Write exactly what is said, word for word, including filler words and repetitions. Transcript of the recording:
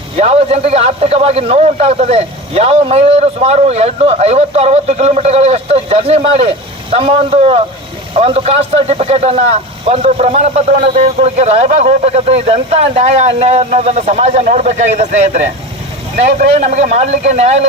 ಯಾವ ಜನರಿಗೆ ಆರ್ಥಿಕವಾಗಿ ನೋವು ಉಂಟಾಗ್ತದೆ? ಯಾವ ಮಹಿಳೆಯರು ಸುಮಾರು ಎರಡು ಐವತ್ತು ಅರವತ್ತು ಕಿಲೋಮೀಟರ್ಗಳಷ್ಟು ಜರ್ನಿ ಮಾಡಿ ತಮ್ಮ ಒಂದು ಒಂದು ಕಾಸ್ಟ್ ಸರ್ಟಿಫಿಕೇಟ್ ಅನ್ನ, ಒಂದು ಪ್ರಮಾಣ ಪತ್ರವನ್ನು ತೆಗೆದುಕೊಳ್ಳಿಕ್ಕೆ ರಾಯಬಾಗ್ ಹೋಗ್ಬೇಕಂದ್ರೆ ಇದೆಂತ ನ್ಯಾಯ, ಅನ್ಯಾಯ ಅನ್ನೋದನ್ನು ಸಮಾಜ ನೋಡಬೇಕಾಗಿದೆ ಸ್ನೇಹಿತರೆ. ಸ್ನೇಹಿತರೆ, ನಮಗೆ ಮಾಡಲಿಕ್ಕೆ ನ್ಯಾಯಾಲಯ.